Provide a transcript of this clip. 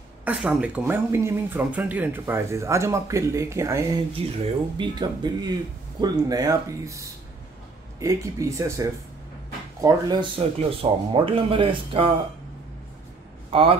अस्सलाम वालेकुम, मैं हूं बिन्यामीन from frontier enterprises. आज हम आपके लेके आए हैं जी रयोबी का बिल्कुल नया पीस, एक ही पीस है सिर्फ, cordless circular saw. Model number है इसका।